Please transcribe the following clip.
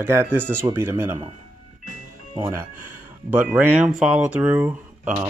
I got this, this would be the minimum on that. But Ram followed through.